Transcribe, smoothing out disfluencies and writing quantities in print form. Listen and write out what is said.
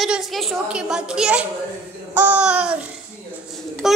जो इसके शौक के बाकी है। और।